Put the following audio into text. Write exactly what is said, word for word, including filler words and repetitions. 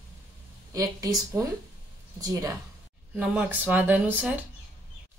एक टीस्पून जीरा, नमक स्वाद अनुसार।